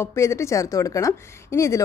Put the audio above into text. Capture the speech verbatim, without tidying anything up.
ചെയ്തിട്ട് ചേർത്ത് കൊടുക്കണം. ഇനി ഇതിൽ.